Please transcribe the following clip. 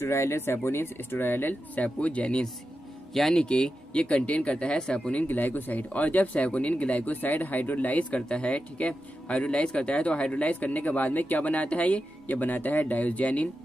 Steroidal saponins, steroidal sapogenins, यानी कि ये कंटेन करता है सैपोनिन ग्लाइकोसाइड। और जब saponin glycoside hydrolyse करता है, ठीक है, हाइड्रोलाइज करता है, तो हाइड्रोलाइज करने के बाद में क्या बनाता है ये बनाता है डायोजेनिन।